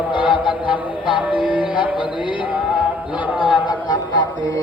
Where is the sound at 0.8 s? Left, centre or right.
Right.